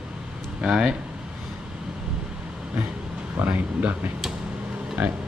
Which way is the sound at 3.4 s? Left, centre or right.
Right.